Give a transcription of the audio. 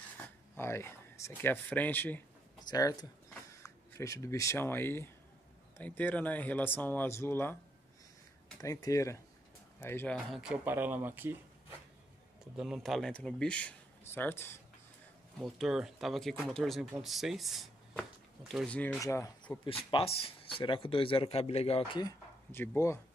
Aí, essa aqui é a frente, certo? Frente do bichão aí. Tá inteira, né? Em relação ao azul lá. Tá inteira. Aí já arranquei o paralama aqui. Tô dando um talento no bicho, certo? Motor, tava aqui com o motorzinho 1.6. Motorzinho já foi pro espaço. Será que o 2.0 cabe legal aqui? De boa?